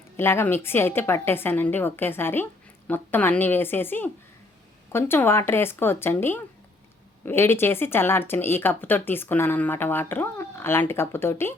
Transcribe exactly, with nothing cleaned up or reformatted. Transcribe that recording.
ఇలాగ మిక్సీ అయితే పట్టేశానండి. ఒకేసారి మొత్తం అన్నీ వేసేసి కొంచెం వాటర్ వేసుకోవచ్చండి. వేడి చేసి చల్లార్చిన ఈ కప్పుతోటి తీసుకున్నాను అనమాట వాటరు, అలాంటి కప్పుతోటి.